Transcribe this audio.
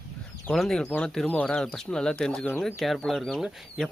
குழந்தைகள் போனால் திரும்ப வராது. ஃபஸ்ட்டு நல்லா தெரிஞ்சுக்கோங்க, கேர்ஃபுல்லாக இருக்காங்க.